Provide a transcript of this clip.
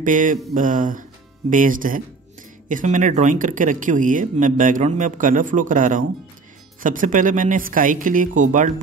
पे बेस्ड है। इसमें मैंने ड्राइंग करके रखी हुई है। मैं बैकग्राउंड में अब कलर फ्लो करा रहा हूँ। सबसे पहले मैंने स्काई के लिए कोबाल्ट।